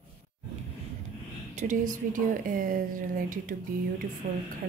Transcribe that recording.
Today's video is related to beautiful